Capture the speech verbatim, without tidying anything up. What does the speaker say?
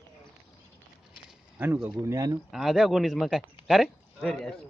आणू का गोणी आणू? हा, द्या गोणीच मग काय का रे. घरी.